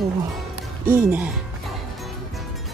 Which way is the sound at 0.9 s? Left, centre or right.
Centre.